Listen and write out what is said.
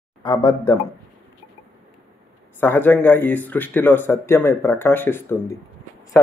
అబద్ధం. సహజంగా ఈ సృష్టిలో సత్యమే ప్రకాశిస్తుంది.